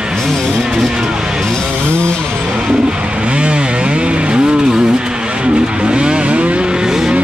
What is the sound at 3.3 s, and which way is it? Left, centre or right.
Vehicle, right.